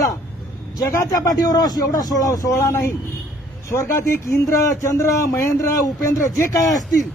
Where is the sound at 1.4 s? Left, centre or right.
Left.